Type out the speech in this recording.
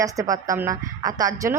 আসতে পারতাম না। আর তার জন্য।